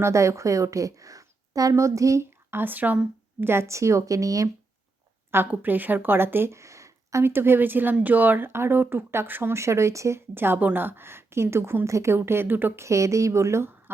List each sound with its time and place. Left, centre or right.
0.0 s a woman's voice: right
1.7 s speech: right
2.5 s speech: right
3.4 s speech: right
5.5 s speech: right
6.6 s a sound: right
7.3 s speech: right
9.6 s speech: right
10.2 s speech: right
11.9 s speech: right
12.1 s speech: right
12.8 s speech: right